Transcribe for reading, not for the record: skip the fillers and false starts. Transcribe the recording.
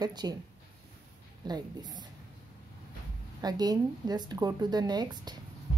A chain like this. Again just go to the next.